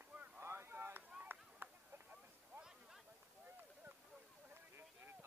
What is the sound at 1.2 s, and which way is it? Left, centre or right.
Chop, right.